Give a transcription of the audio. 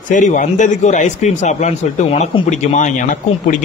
சரி வந்ததுக்கு ஒரு ஐஸ்கிரீம் சாப்பிடலாம்னு சொல்லிட்டு உனக்கும் பிடிக்குமா எனக்கும் பிடிக்கும்.